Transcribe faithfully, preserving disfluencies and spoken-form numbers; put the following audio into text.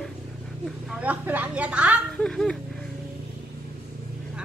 Trời ơi, làm gì vậy ta?